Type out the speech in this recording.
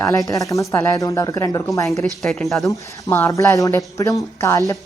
വിശാലമായിട്ട് കിടക്കുന്ന സ്ഥലമായതുകൊണ്ട് അവർക്ക് രണ്ടുപേർക്കും ഭയങ്കര ഇഷ്ടമായിട്ടുണ്ട്. അതും മാർബിൾ ആയതുകൊണ്ട് എപ്പോഴും കാലിൽ.